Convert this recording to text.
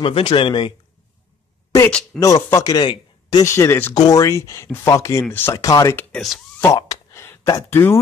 Adventure anime. Bitch, no the fuck it ain't. This shit is gory and fucking psychotic as fuck. That dude.